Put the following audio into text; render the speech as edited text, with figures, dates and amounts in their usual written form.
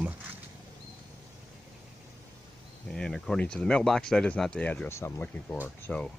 And according to the mailbox, that is not the address I'm looking for. So